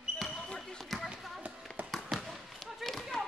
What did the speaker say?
Homework you should be working on. Go, Tracy, go.